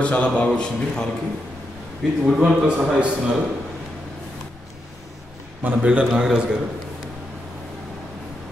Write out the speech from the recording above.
చాలా బాగా వచ్చింది హాల్కి, విత్ వుడ్ వర్క్తో సహా ఇస్తున్నారు మన బిల్డర్ నాగరాజ్ గారు.